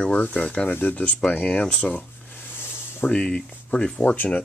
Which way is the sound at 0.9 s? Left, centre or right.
Left.